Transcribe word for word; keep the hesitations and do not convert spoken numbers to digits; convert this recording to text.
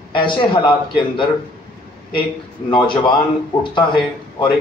ऐसे हालात के अंदर एक नौजवान उठता है और एक।